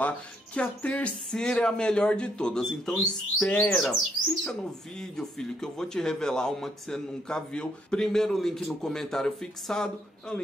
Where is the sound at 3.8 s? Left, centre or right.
Centre.